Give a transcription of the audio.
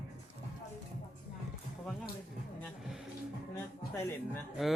เพราะว่างามเลยนะ นะ ใส่เลนนะ เอ